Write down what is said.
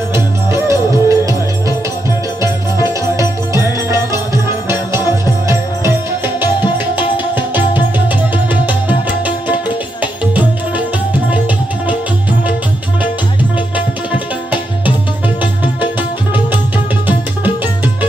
বেলা যায়, আয় নামাজের বেলা যায়, আয় নামাজের বেলা যায়।